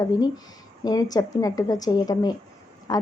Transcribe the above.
విని నేను చెప్పినట్టుగా చేయటమే.